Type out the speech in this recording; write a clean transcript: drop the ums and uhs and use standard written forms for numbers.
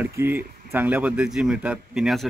मडकी चांगल्या पद्धतीची मिळतात पिण्यासाठी.